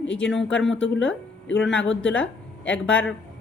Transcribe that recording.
এই যে নৌকার মতোগুলো, এগুলো নাগরদোলা। একবার।